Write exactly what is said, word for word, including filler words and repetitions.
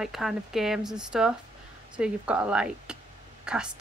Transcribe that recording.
Like kind of games and stuff. So you've got to like cast.